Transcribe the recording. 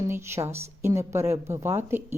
Час і не перебивати.